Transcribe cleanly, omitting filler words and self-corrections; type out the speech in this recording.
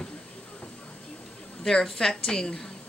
They're affecting